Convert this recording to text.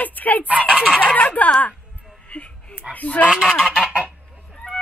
Хотите? Да-да-да. Жена.